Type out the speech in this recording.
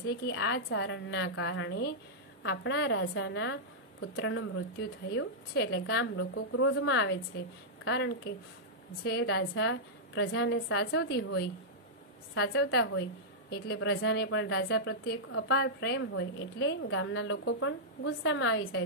છે કે આ ચારણના કારણે આપણા રાજાના પુત્રનું મૃત્યુ થયું છે. એટલે ગામ લોકો ક્રોધમાં આવે છે, કારણ કે જે રાજા પ્રજાને સાચવતા હોય એટલે પ્રજાને પણ રાજા પ્રત્યે અપાર પ્રેમ હોય, એટલે ગામના લોકો પણ ગુસ્સામાં આવી જાય.